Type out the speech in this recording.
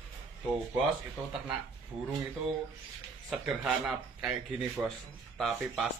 Tuh bos, itu ternak burung itu sederhana kayak gini bos, tapi pas.